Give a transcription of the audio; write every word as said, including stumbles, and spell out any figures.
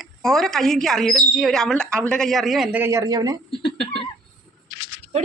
ഓരോ കൈ എനിക്ക് അറിയില്ല. എനിക്ക് ഒരു അവളുടെ അവളുടെ കൈ അറിയോ, എന്റെ കൈ അറിയോ അവന്.